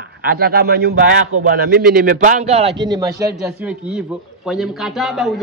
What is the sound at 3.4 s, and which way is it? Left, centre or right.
Speech, centre.